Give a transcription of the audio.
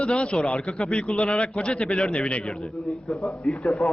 Daha sonra arka kapıyı kullanarak Kocatepelerin evine girdi. İlk defa.